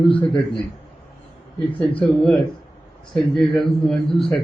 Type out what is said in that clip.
शकत नाही. हे त्यांचं मत संजय राऊत मांडू.